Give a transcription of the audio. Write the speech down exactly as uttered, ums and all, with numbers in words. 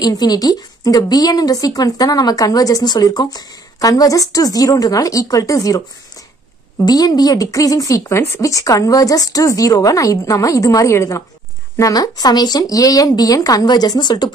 Infinity. இங்க PN என்ற sequence தானே நம்ம கன்வர்ஜஸ்னு சொல்லியிருக்கோம். Converges to ஜீரோன்றதுனால equal to zero. B N be a decreasing sequence which converges to ஜீரோவை நான் இது- நம்ம இது மாதிரி எழுதலாம். நம்ம summation AN PN கன்வர்ஜஸ்னு சொல்லிட்டு.